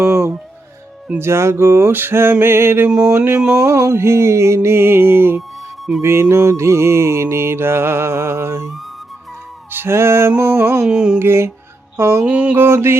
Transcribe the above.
জাগো শ্যামের মন মোহিনী বিনোদিনী রায়। শ্যাম অঙ্গে অঙ্গ।